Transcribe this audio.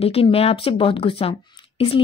लेकिन मैं आपसे बहुत गुस्सा हूँ, इसलिए।